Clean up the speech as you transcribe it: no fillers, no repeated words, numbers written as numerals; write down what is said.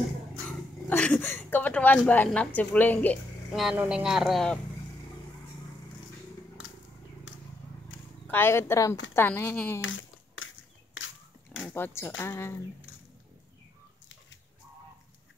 Kepethuan banap jebule nggih nganu ning ngarep. Kae wit rambutane. Nang pojokan.